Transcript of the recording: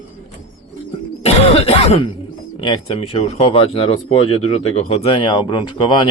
Nie chce mi się już chować na rozpłodzie, dużo tego chodzenia, obrączkowania.